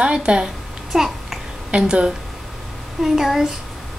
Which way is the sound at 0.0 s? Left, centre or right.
Centre.